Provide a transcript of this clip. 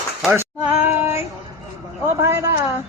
ভাই, ও ভাইরা।